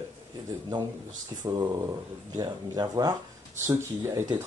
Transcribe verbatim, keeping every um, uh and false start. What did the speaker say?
Donc, ce qu'il faut bien, bien voir, ce qui a été